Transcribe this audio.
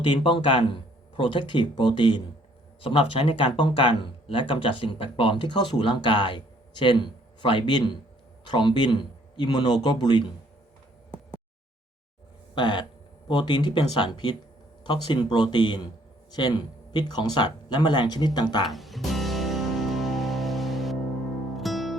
ตีนป้องกัน Protective Protein สำหรับใช้ในการป้องกันและกำจัดสิ่งแปลกปลอมที่เข้าสู่ร่างกาย เช่น ไฟบริน ทรอมบิน อิมมูโนโกลบูลิน 8. โปรตีนที่เป็นสารพิษ Toxin Protein เช่น พิษของสัตว์และแมลงชนิดต่างๆ